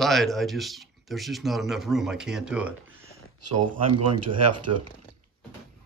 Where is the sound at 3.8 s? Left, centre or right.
Right.